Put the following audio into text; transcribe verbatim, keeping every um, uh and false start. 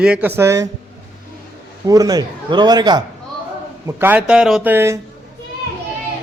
हे कसं आहे? पूर्ण आहे, बरोबर आहे का? मग काय तयार होतंय?